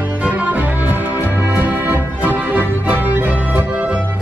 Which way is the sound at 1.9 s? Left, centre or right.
Right.